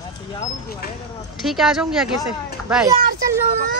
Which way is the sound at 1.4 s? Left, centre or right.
Centre.